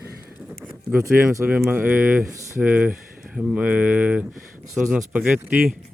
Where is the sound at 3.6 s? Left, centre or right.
Centre.